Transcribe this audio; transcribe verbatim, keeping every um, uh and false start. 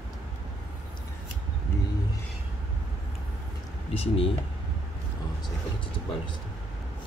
Di di sini, oh, saya pakai tebal situ.